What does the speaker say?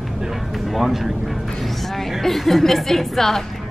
Laundry. All right. Missing sock.